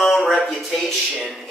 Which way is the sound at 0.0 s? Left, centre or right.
Centre.